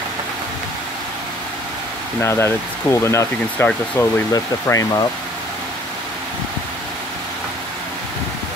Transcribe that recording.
Now that it's cooled enough, you can start to slowly lift the frame up.